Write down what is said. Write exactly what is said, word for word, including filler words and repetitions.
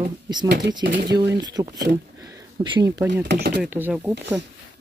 И смотрите видеоинструкцию. Вообще непонятно, что это за губка.